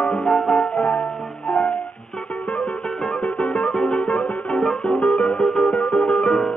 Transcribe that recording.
(no speech)